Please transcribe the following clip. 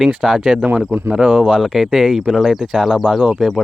Start చేద్దాం అనుకుంటున్నారో వాళ్ళకైతే ఈ పిల్లలైతే చాలా బాగా ఉపయోగపడుతుంది.